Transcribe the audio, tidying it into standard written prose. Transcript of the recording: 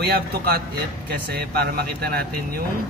We have to cut it kasi para makita natin yung